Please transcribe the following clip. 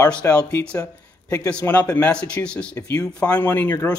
Bar-style pizza. Pick this one up in Massachusetts. If you find one in your grocery